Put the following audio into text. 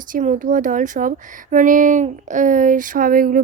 মতুয়া দল সব, মানে সব এগুলো।